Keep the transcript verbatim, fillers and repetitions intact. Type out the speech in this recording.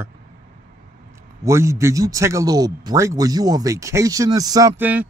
Well, you, did you take a little break? Was you on vacation or something?